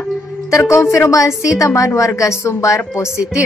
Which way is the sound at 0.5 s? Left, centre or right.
Left.